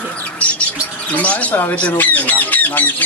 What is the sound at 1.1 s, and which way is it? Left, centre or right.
Speech, left.